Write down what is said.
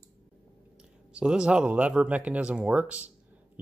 So this is how the lever mechanism works.